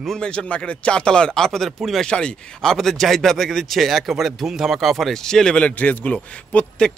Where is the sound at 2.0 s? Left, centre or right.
Centre.